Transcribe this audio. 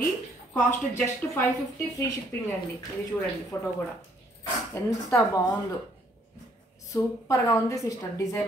Cost just 550 free shipping అండి. ఇది చూడండి ఫోటో కూడా ఎంత బాగుందో, సూపర్గా ఉంది సిస్టర్ డిజైన్.